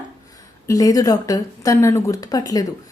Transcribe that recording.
లేదు డాక్టర్, తను నన్ను గుర్తుపట్టలేదు.